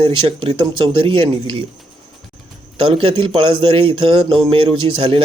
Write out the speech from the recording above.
निरीक्षक प्रीतम चौधरी यांनी दिली. तालुक्यातील पळासदरे इथं 9 मे रोजी झालेल्या.